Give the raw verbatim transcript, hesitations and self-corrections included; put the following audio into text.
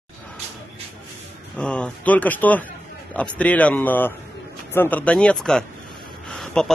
Только что обстрелян центр Донецка.